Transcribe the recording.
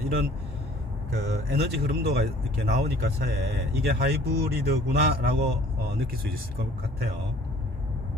이런 그 에너지 흐름도가 이렇게 나오니까 차에 이게 하이브리드구나 라고 느낄 수 있을 것 같아요.